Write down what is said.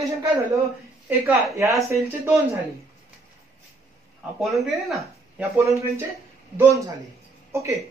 काय झालं? एका या सेलचे दोन झाले. हा पोलन ग्रेन आहे ना, या पोलन ग्रेनचे दोन झाले. ओके.